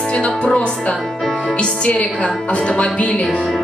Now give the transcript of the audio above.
Просто истерика автомобилей.